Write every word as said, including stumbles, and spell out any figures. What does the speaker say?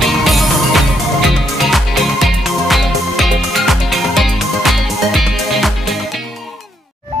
(no speech)